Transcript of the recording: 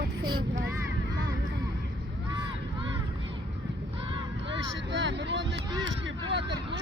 Ближче, де, Мирон, не пішки, Ботар.